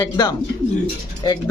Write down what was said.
একদম। জি। একদম।